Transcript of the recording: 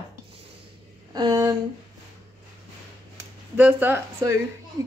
There's that. So you